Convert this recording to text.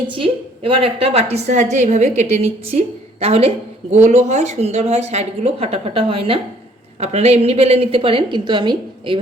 নিচ্ছি। এবার একটা বাটির সাহায্যে এইভাবে কেটে নিচ্ছি, তাহলে গোলও হয়, সুন্দর হয়, সাইডগুলো ফাটা ফাটা হয় না। আপনারা এমনি বেলে নিতে পারেন, কিন্তু আমি।